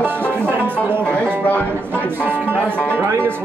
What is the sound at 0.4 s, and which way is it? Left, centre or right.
Music, right.